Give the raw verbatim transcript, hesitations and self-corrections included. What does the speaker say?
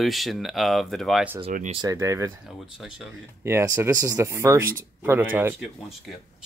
Evolution of the devices, wouldn't you say, David? I would say so, yeah. Yeah, so this is the We, we first may, we may have prototype. skipped one skip.